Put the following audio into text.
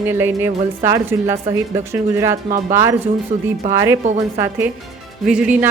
લઈને વલસાડ જિલ્લા સહિત દક્ષિણ ગુજરાતમાં 12 જૂન સુધી ભારે પવન સાથે વીજળીના.